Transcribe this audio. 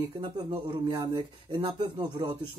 Na pewno rumianek, na pewno wrotycz.